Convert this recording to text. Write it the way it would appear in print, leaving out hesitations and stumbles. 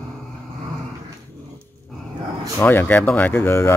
Nói vàng kem tối ngày cứ gừ.